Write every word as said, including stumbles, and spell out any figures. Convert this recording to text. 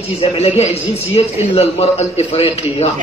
التزام على كاع الجنسيات الا المرأة الافريقية.